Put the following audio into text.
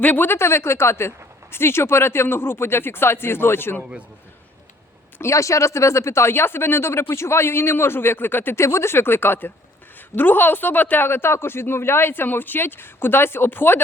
Ви будете викликати слідчо-оперативну групу для фіксації злочину? Право визвати. Я ще раз тебе запитаю, я себе недобре почуваю і не можу викликати. Ти будеш викликати? Друга особа також відмовляється, мовчить, кудись обходить.